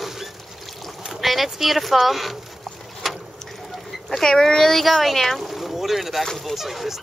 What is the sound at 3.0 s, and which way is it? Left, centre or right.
Boat, centre.